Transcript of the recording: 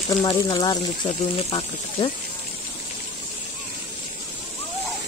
மாதிரி நல்லா இருந்துச்சு அதுவுமே பார்க்குறதுக்கு.